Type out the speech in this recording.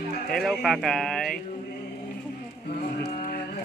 Hello, Kakay.